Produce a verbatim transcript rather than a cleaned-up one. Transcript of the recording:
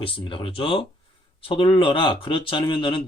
있습니다. 그렇죠? 서둘러라. 그렇지 않으면 너는.